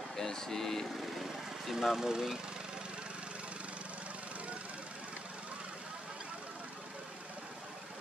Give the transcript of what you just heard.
You can see Tima moving.